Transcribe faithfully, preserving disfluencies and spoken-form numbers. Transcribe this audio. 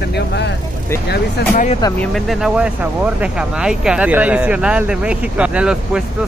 Entendió más. Sí. Ya viste, Mario, también venden agua de sabor de Jamaica, la Sí, tradicional de México, de los puestos.